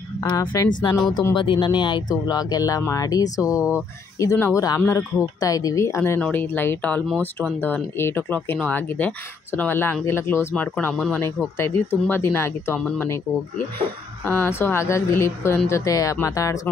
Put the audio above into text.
Friends, ನಾನು ತುಂಬ ದಿನನೇ ಆಯಿತು ವ್ಲಾಗ್ ಎಲ್ಲ ಮಾಡಿ. ಸೊ ಇದು ನಾವು ರಾಮನಗರಕ್ಕೆ ಹೋಗ್ತಾ ಇದ್ದೀವಿ. ಅಂದರೆ ನೋಡಿ, ಲೈಟ್ ಆಲ್ಮೋಸ್ಟ್ ಒಂದು 8 o'clock ಏನೋ ಆಗಿದೆ. ಸೊ ನಾವೆಲ್ಲ ಅಂಗಡಿ ಎಲ್ಲ ಕ್ಲೋಸ್ ಮಾಡ್ಕೊಂಡು ಅಮ್ಮನ ಮನೆಗೆ ಹೋಗ್ತಾ ಇದ್ದೀವಿ. ತುಂಬ ದಿನ ಆಗಿತ್ತು ಅಮ್ಮನ ಮನೆಗೆ ಹೋಗಿ. ಸೊ ಹಾಗಾಗಿ ದಿಲೀಪನ ಜೊತೆ ಮಾತಾಡ್ಸ್ಕೊಂಡು.